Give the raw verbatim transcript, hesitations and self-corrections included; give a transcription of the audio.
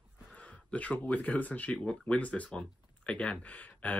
The Trouble with Goats and Sheep wins this one again. Um,